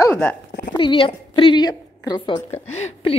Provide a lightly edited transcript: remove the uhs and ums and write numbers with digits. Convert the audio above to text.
Правда? Привет, привет, красотка.